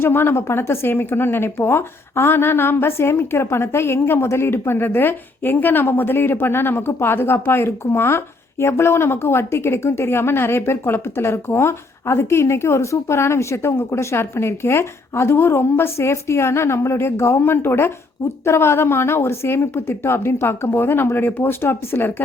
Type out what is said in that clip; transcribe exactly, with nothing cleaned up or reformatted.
கொஞ்சமாக நம்ம பணத்தை சேமிக்கணும்னு நினைப்போம். ஆனால் நாம் சேமிக்கிற பணத்தை எங்கே முதலீடு பண்ணுறது, எங்கே நம்ம முதலீடு பண்ணால் நமக்கு பாதுகாப்பாக இருக்குமா, எவ்வளவு நமக்கு வட்டி கிடைக்கும் தெரியாமல் நிறைய பேர் குழப்பத்தில் இருக்கோம். அதுக்கு இன்றைக்கி ஒரு சூப்பரான விஷயத்த உங்கள் கூட ஷேர் பண்ணியிருக்கேன். அதுவும் ரொம்ப சேஃப்டியான நம்மளுடைய கவர்மெண்ட்டோட உத்தரவாதமான ஒரு சேமிப்பு திட்டம் அப்படின்னு பார்க்கும்போது நம்மளுடைய போஸ்ட் ஆஃபீஸில் இருக்க.